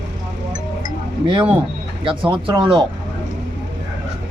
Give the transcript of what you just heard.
మేము గత సంవత్సరంలో.